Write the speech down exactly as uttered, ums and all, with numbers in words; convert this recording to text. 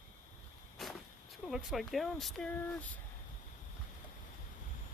So it looks like downstairs.